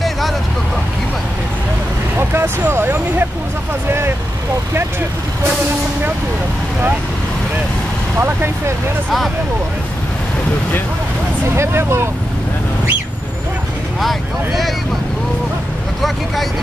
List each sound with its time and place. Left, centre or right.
2.1 s speech: right
8.2 s speech: right
11.5 s speech: right
14.0 s speech: centre